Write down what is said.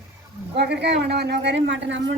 గోకరకాయ వండమన్నావు కానీ మటన్ అమ్మ.